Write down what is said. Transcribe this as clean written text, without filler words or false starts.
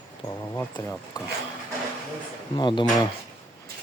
Полова тряпка. Ну, я думаю,